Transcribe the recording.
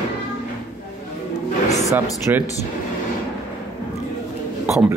Substrate complex.